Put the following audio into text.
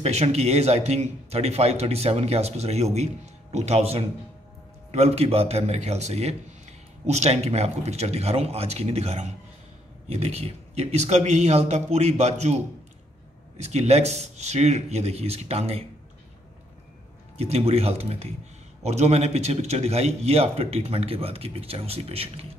Patient की as I think 35-37 के आसपास रही होगी, 2012 की बात है मेरे ख्याल से ये। उस टाइम की मैं आपको पिक्चर दिखा रहा हूँ, आज की नहीं दिखा रहा हूँ। ये देखिए, ये इसका भी यही हाल था, पूरी बाजू, इसकी लेग्स, शरीर, ये देखिए इसकी टांगें कितनी बुरी हालत में थी। और जो मैंने पीछे पिक्चर दिखाई ये आफ्टर ट्रीटमेंट के बाद की पिक्चर है उसी पेशेंट की।